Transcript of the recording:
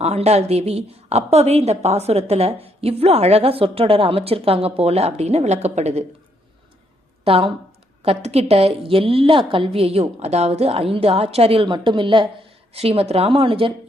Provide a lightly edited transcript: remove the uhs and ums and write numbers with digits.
ஆண்டாள் தேவி அப்பவே இந்த பாசுரத்துல இவ்வளோ அழகா சொற்றொடரை அமைச்சிருக்காங்க போல அப்படின்னு விளக்கப்படுது. தாம் கத்துக்கிட்ட எல்லா கல்வியையும், அதாவது 5 ஆச்சாரியர்கள் மட்டுமில்ல, ஸ்ரீமத் ராமானுஜர்